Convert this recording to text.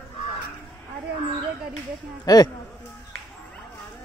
अरे अमीरे गरीबे के यहाँ। ए।